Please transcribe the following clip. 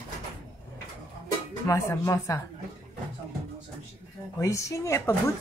まさん、まさん。美味しいね。やっぱ。